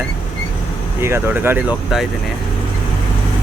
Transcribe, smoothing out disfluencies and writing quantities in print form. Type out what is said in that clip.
ಈಗ ದೊಡ್ಡ ಗಾಡೀಲಿ ಹೋಗ್ತಾ ಇದ್ದೀನಿ.